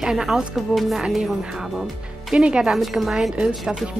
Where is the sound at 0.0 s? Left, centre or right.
Centre.